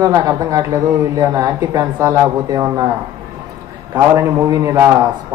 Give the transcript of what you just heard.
నాకు అర్థం కావట్లేదు, వీళ్ళు ఏమన్నా యాంటీ ఫ్యాన్సా లేకపోతే ఏమన్నా కావాలని మూవీని ఇలా.